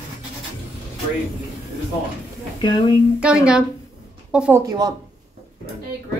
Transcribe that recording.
Three, is this on? Going. Going down. What fork do you want?